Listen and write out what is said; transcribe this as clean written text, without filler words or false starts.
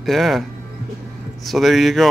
Yeah. So there you go.